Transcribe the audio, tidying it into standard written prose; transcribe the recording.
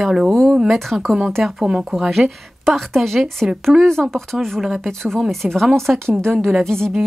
Vers le haut, mettre un commentaire pour m'encourager, partager, c'est le plus important, je vous le répète souvent, mais c'est vraiment ça qui me donne de la visibilité.